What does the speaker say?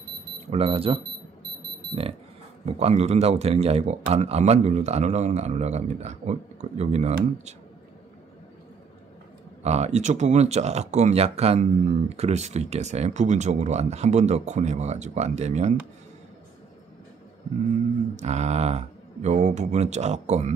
올라가죠? 네. 뭐 꽉 누른다고 되는 게 아니고 안만 눌러도 안 올라가는 건 안 올라갑니다. 여기는 이쪽 부분은 조금 약간 그럴 수도 있겠어요. 부분적으로 한 번 더 콘 해봐가지고 안 되면 요 부분은 조금.